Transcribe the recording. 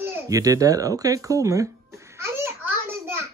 You did that? Okay, cool, man. I did all of that.